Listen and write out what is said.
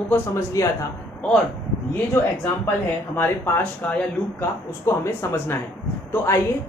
को समझ लिया था और ये जो एग्जाम्पल है हमारे पाश का या लूप का, उसको हमें समझना है। तो आइए।